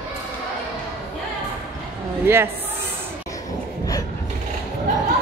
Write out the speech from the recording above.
Yes.